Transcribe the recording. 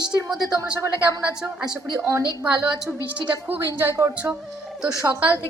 বৃষ্টির মধ্যে তোমরা সকলে কেমন আছো? আশা করি অনেক ভালো আছো, বৃষ্টিটা খুব এনজয় করছো। তো সকাল থেকে